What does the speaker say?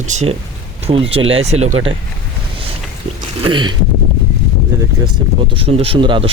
হচ্ছে ফুল চলে আসে লোকাটায়। দেখতে পাচ্ছেন কত সুন্দর সুন্দর আদর্শ।